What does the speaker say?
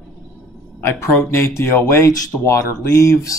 I protonate the OH, the water leaves.